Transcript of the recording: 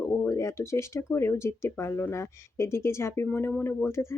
ও এত চেষ্টা করেও জিততে পারলো না। এদিকে ঝাঁপি মনে মনে বলতে থাকে।